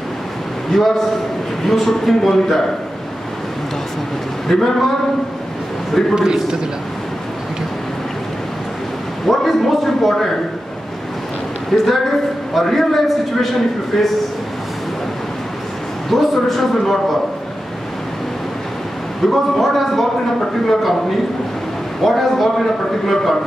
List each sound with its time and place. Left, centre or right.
0.7 s a man's voice: centre
4.5 s a man's voice: centre
6.1 s a man's voice: centre
9.2 s a sound: centre
11.7 s a man's voice: centre
16.1 s a man's voice: centre
19.2 s a man's voice: centre
22.0 s a man's voice: centre